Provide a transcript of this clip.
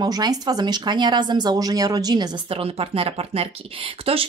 Małżeństwa, zamieszkania razem, założenia rodziny ze strony partnera, partnerki. Ktoś